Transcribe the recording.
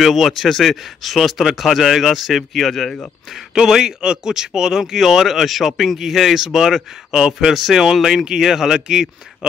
वो अच्छे से स्वस्थ रखा जाएगा, सेव किया जाएगा। तो भाई कुछ पौधों की और शॉपिंग की है इस बार, फिर से ऑनलाइन की है। हालांकि।